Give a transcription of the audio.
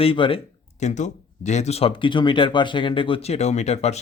পারে, কিন্তু যেহেতু সব কিছু মিটার পার সেকেন্ডে করছি, এটাও মিটার পার।